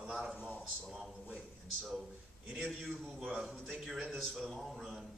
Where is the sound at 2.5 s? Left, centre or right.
Centre.